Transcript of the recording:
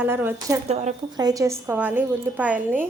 Colour వచ్చేంత వరకు fry చేసుకోవాలి ఉల్లిపాయల్ని.